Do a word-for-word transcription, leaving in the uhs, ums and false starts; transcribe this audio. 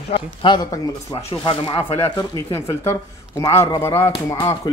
هذا طقم الإصلاح، شوف هذا معاه فلاتر مئتين فلتر، ومعاه الربرات ومعاه كل.